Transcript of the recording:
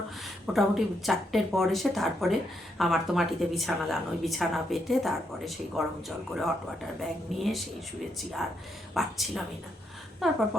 মোটামুটি 4টের পর এসে তারপরে আমার তো মাটিতে বিছানা জানো, ওই বিছানা পেতে তারপরে সেই গরম জল করে hot water bag নিয়ে সেই শুয়েছি, আর পারছিলামই না। তারপর।